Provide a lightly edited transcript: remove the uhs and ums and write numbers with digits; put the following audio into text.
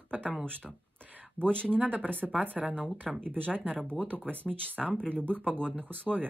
Потому что больше не надо просыпаться рано утром и бежать на работу к 8 часам при любых погодных условиях.